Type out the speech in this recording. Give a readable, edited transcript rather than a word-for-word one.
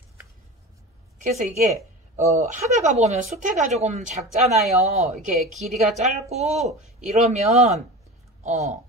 그래서 이게 하다가 보면 수태가 조금 작잖아요. 이게 길이가 짧고 이러면.